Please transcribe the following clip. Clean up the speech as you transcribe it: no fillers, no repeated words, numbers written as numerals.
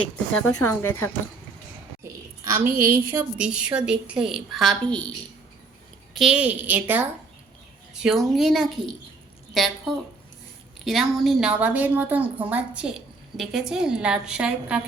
দেখতে থাকো, সঙ্গে থাকো। আমি এইসব দৃশ্য দেখলে ভাবি, কে এটা, জঙ্গি নাকি? দেখো কিরম উনি নবাবের মতন ঘুমাচ্ছে, দেখেছেন লাট সাহেব কাকে?